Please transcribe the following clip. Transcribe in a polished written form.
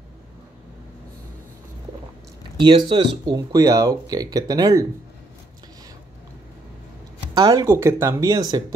Y esto es un cuidado que hay que tenerlo. Algo que también se